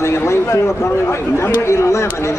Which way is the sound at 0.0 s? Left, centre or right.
Left.